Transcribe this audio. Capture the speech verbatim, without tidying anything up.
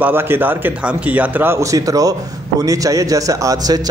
बाबा केदार के धाम की यात्रा उसी तरह होनी चाहिए जैसे आज से।